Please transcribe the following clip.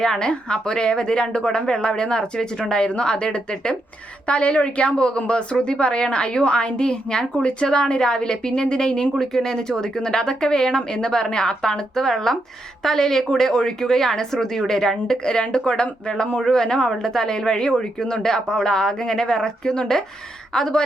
അപ്പോൾ രേവതി 2 കുടം വെള്ളം അവിടെ നിറച്ച് വെച്ചിട്ടുണ്ടായിരുന്നു. അതെടുത്തിട്ട് തലയിൽ ഒഴിക്കാൻ പോകുമ്പോൾ ശ്രുതി പറയാണ്, അയ്യോ ആൻറ്റി ഞാൻ കുളിച്ചതാണ് രാവിലെ, പിന്നെന്തിനാ ഇനിയും കുളിക്കണേന്ന് ചോദിക്കുന്നുണ്ട്. അതൊക്കെ വേണം എന്ന് പറഞ്ഞ് ആ തണുത്ത വെള്ളം തലയിലേക്കൂടെ ഒഴിക്കുകയാണ് ശ്രുതിയുടെ. രണ്ട് കുടം വെള്ളം മുഴുവനും അവളുടെ തലയിൽ വഴി ഒഴിക്കുന്നുണ്ട്. അപ്പോൾ അവൾ ആകെ ഇങ്ങനെ വിറയ്ക്കുന്നുണ്ട്. അതുപോലെ.